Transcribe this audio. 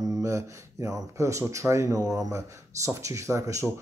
I'm a personal trainer, or I'm a soft tissue therapist, or